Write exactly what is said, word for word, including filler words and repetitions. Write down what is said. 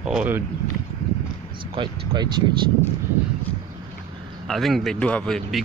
Oh, it's quite quite huge. I think they do have a big.